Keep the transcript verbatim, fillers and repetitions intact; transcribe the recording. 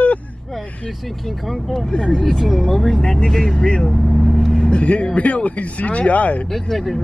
Right, you seen King Kong bro? You seen the movie? That nigga ain't real. He ain't real, he's C G I. This nigga's